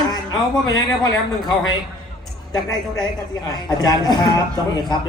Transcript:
เอาว่าไปยังได้พ่อแหลมหนึ่งเขาให้ จากได้เท่าใดก็สิให้ อาจารย์ครับตรงนี้ครับ